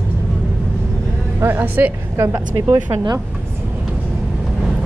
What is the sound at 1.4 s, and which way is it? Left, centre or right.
Speech, right.